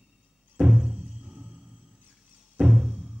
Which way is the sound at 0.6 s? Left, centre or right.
Centre.